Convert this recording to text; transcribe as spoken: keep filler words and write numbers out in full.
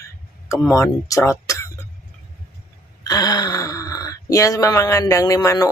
Kemoncrot. Ya memang ngandang nih manuk.